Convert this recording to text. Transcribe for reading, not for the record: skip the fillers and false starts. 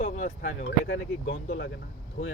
আপনার স্থানীয়, এখানে কি গন্ধ লাগে না? ধোঁয়া?